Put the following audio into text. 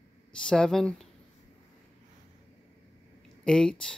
7, 8.